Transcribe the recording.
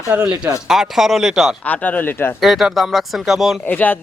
18 litre. 18 litre. 18 litre. এটার দাম রাখছেন কেমন? এটা।